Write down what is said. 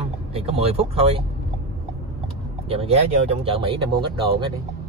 Thì có 10 phút thôi. Giờ mình ghé vô trong chợ Mỹ để mua ít đồ cái đi.